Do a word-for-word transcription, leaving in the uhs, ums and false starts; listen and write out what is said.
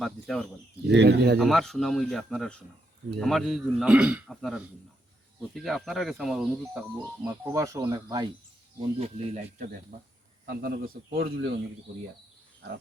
বাদ দিতে পারবেন? আমার সুনাম হইলে আপনার সুনাম, আমার যদি দুর্নাম হয়, আপনার দুর্নাম। গতিকে আপনার কাছে আমার অনুরোধ থাকবো, আমার প্রবাসও অনেক ভাই বন্ধু হলে এই লাইভটা দেখবা, সন্তানের কাছে কর জুড়ে অনুরোধ করিয়া। আর।